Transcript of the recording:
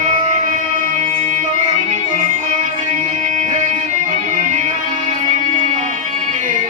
స్తవంబుల భావించి.